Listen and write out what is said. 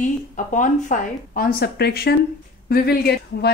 Upon 5. On subtraction, we will get 1.